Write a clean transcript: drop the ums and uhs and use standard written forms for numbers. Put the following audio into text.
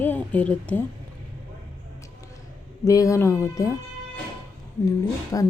ಇರುತ್ತೆ, ಬೇಗನೂ ಆಗುತ್ತೆ. ನೋಡಿ.